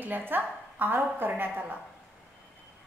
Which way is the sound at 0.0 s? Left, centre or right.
Right.